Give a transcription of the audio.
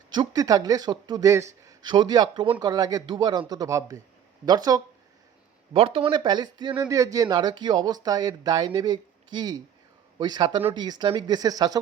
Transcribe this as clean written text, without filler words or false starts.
চুক্তি থাকলে শত্রু দেশ সৌদি আক্রমণ করার আগে দুবার অন্তত ভাববে। দর্শক, বর্তমানে প্যালেস্তিনীয়দের যে নারকীয় অবস্থা, এর দায় নেবে কি ওই 57টি ইসলামিক দেশের শাসক?